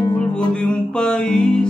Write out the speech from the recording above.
Polvo de un país.